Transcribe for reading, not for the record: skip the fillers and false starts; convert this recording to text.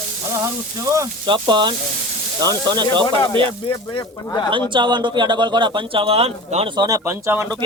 54, 354 રૂપિયા. 55 રૂપિયા ડબલ ઘોડા 55, 355 રૂપિયા.